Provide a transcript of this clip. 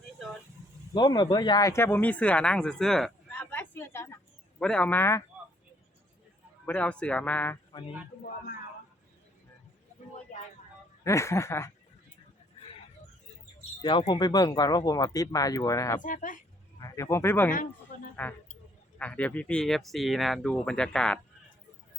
ล้มเหรอเบอร์ยาย แค่บ่มีเสื่อนั่งซื่อ เอาไปเสื้อเจ้าน่ะ ๆ บ่ได้เอามา บ่ได้เอาเสื่อมาวันนี้ บ่มาวะ ดูว่ายาย เดี๋ยวผมไปเบิ่งก่อนว่าผมเอาติดมาอยู่นะครับ ใช่ไป เดี๋ยวผมไปเบิ่ง นั่ง อ่ะ เดี๋ยวพี่ๆ FC นะ ดูบรรยากาศ